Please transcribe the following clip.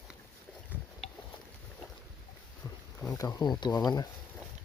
มันก็ฮู้ตั๋วมันนะ